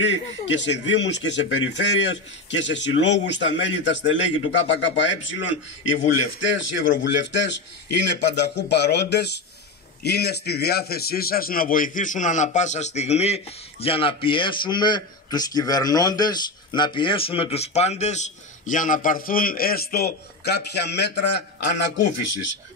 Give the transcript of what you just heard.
Και σε δήμους και σε περιφέρειες και σε συλλόγους, τα μέλη, τα στελέχη του ΚΚΕ, οι βουλευτές, οι ευρωβουλευτές είναι πανταχού παρόντες, είναι στη διάθεσή σας να βοηθήσουν ανα πάσα στιγμή για να πιέσουμε τους κυβερνώντες, να πιέσουμε τους πάντες για να παρθούν έστω κάποια μέτρα ανακούφισης.